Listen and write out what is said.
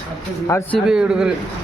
RCB ಹುಡುಗರು.